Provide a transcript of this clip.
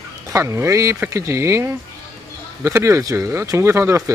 콴웨이 패키징 매터리얼즈 중국에서 만들었어요.